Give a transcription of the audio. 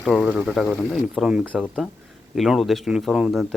ಒಳಗಡೆ ರೊಟೇಟ್ ಆಗೋದ್ರಿಂದ uniform mix ಆಗುತ್ತೆ. ಇಲ್ಲಿ ನೋಡ್ಬೋದು ಎಷ್ಟು ಯೂನಿಫಾರ್ಮ್ ಇದೆ ಅಂತ.